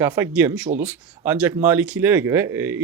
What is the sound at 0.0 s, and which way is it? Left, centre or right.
Speech, centre.